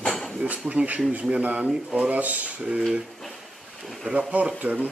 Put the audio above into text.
Z późniejszymi zmianami oraz raportem.